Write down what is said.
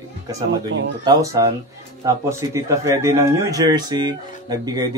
Kasama doon yung 2,000. Tapos si Tita Fede ng New Jersey, nagbigay din.